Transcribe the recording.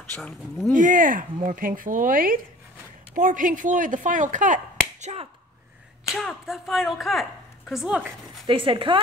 Side of the Moon. Yeah, more Pink Floyd. More Pink Floyd, the final cut. Chop, chop, the final cut. Because look, they said cut.